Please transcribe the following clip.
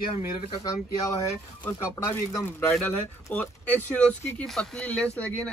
Mirror का काम किया हुआ है और कपड़ा भी एकदम ब्राइडल है। और एक सिरोस्की की पतली लेस लगी है ना।